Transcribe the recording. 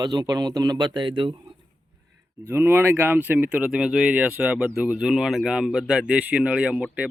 બાજુ પણ હું તમને બતાવી દઉં. જૂનવાણી ગામ છે મિત્રો, તમે જોઈ રહ્યા છો આ બધું જૂનવાણી ગામ, બધા દેશી નળિયા મોટે.